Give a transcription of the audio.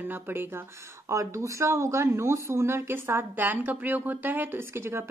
करना पड़ेगा। और दूसरा होगा नो सूनर के साथ then का प्रयोग होता है, तो इसकी जगह।